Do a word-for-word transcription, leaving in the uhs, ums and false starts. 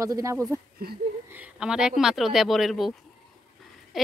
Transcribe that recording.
যদি না বোঝে, আমার একমাত্র দেবরের বউ।